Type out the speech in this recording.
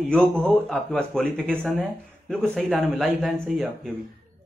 योग हो, आपके पास क्वालिफिकेशन है, बिल्कुल सही लाइन में, लाइफ लाइन सही है आपकी अभी।